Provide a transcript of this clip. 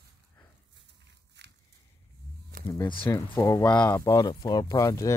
It's been sitting for a while. I bought it for a project.